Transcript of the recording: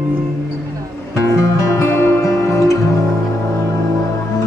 (no speech)